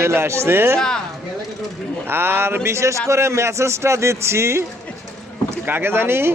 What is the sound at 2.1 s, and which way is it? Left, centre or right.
Speech, right.